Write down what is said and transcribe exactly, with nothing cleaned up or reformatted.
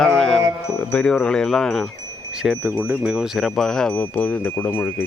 பெரியவர்களை எல்லாம் சேர்த்து கொண்டு மிகவும் சிறப்பாக அவ்வப்போது இந்த குடமுழுக்கை.